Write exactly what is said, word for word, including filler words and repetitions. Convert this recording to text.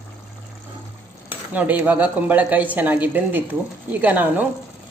ನೋಡಿ, ಇವಾಗ ಕುಂಬಳಕಾಯಿ ಚೆನ್ನಾಗಿ ಬೆಂದಿತ್ತು. ಈಗ ನಾನು